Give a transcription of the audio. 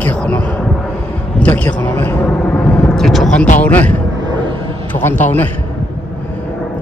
Kia nó, kia nó này, chỉ cho con tàu này, cho con tàu này.